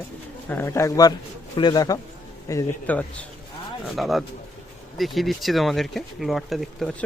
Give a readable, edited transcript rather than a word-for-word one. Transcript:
হ্যাঁ, এটা একবার খুলে দেখাও। এই যে দেখতে পাচ্ছ, দাদা দেখিয়ে দিচ্ছি তোমাদেরকে, লোয়ারটা দেখতে পাচ্ছ।